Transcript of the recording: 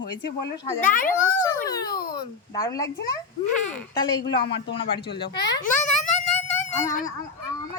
হয়েছে বলো সাজানো? দারুণ। দারুণ লাগছে না? তাহলে এগুলো আমার, তোমরা বাড়ি চলে যাও। না না না না না। আমার।